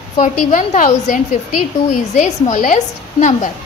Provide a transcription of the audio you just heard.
41,052 is the smallest number.